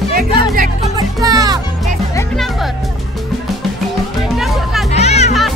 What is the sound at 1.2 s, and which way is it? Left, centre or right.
Music, centre.